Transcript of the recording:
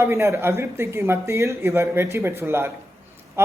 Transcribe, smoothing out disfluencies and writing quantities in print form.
அதிருப்திக்கு மத்தியில் இவர் வெற்றி பெற்றுள்ளார்.